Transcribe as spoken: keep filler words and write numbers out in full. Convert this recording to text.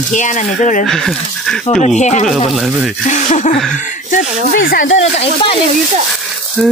天呐，你这个人，五个本来对。这为啥都能长一半呢？一个。